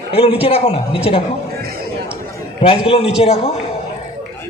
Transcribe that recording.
এগুলো নিচে রাখো না, নিচে রাখো, প্রাইজগুলো নিচে রাখো।